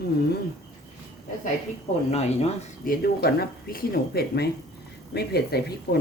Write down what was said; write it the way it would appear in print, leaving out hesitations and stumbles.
ถ้าใส่พริกป่นหน่อยเนาะเดี๋ยวดูก่อนนะพริกขี้หนูเผ็ดไหม ไม่เผ็ดใส่พริกป่น